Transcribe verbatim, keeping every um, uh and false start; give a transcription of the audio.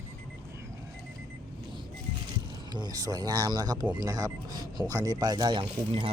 นี่สวยงามนะครับผมนะครับโหคันนี้ไปได้อย่างคุ้มนะครับ